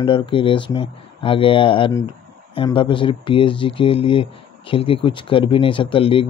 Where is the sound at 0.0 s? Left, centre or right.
Left.